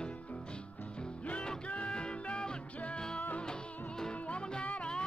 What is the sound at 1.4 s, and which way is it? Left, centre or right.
Music, left.